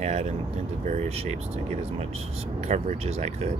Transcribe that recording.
Had into various shapes to get as much coverage as I could.